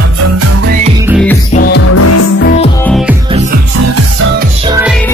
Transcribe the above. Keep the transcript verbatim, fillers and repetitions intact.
From the rain is falling, to the sunshine.